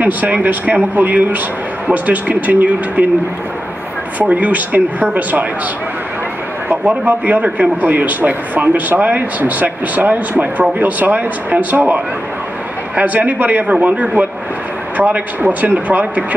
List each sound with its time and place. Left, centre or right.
0.0 s speech: right
4.2 s speech: right
6.9 s speech: right
12.9 s speech: right